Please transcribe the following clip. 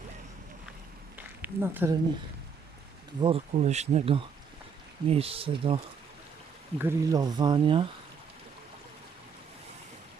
Na terenie dworku leśnego miejsce do grillowania.